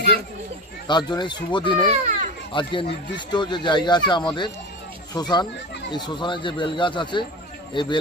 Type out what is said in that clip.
তার জন্য শুভ দিনে আজকে নির্দিষ্ট যে জায়গা আছে আমাদের শ্মশান, এই শ্মশানে যে বেলগাছ আছে, এই বেল।